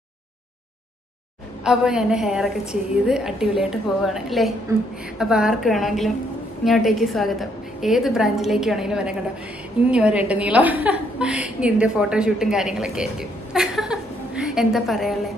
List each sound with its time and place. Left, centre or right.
1.6 s a woman's voice: centre